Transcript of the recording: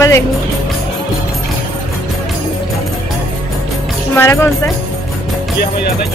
देखो हमारा कौन सा है? ये हमें जाता है।